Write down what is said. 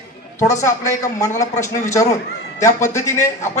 थोडासा आपल्या एका मनाला प्रश्न विचारून त्या पद्धतीने आपण.